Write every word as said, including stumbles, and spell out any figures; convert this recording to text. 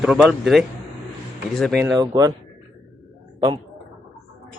Control valve dire. Dili sa og kuan. Pump.